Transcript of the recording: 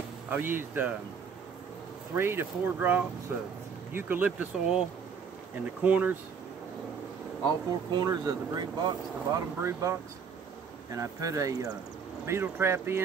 I used 3 to 4 drops of eucalyptus oil in the corners, all 4 corners of the brood box, the bottom brood box, and I put a beetle trap in.